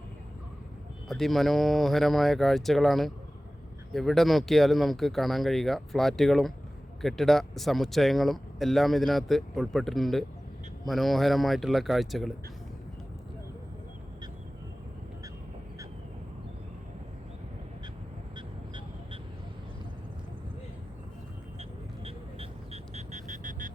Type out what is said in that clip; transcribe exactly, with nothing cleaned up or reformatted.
അതിമനോഹരമായ കാഴ്ചകളാണ് എവിടെ നോക്കിയാലും നമുക്ക് കാണാൻ കഴിയുക. ഫ്ലാറ്റുകളും കെട്ടിട സമുച്ചയങ്ങളും എല്ലാം ഇതിനകത്ത് ഉൾപ്പെട്ടിട്ടുണ്ട്. മനോഹരമായിട്ടുള്ള കാഴ്ചകൾ.